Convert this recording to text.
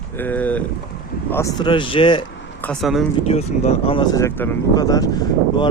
Astra J kasanın videosundan anlatacaklarım bu kadar. Bu